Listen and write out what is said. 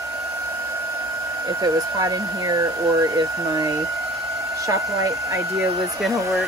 If it was hot in here or if my shop light idea was gonna work.